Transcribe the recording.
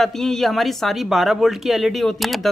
आती हैं ये हमारी सारी 12 वोल्ट की एलईडी होती हैं।